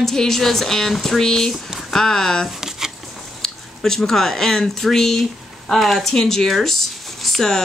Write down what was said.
Fantasias and three, whatchamacallit, and three Tangiers. So.